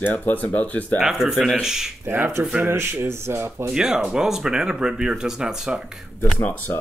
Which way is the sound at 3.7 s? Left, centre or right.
Centre.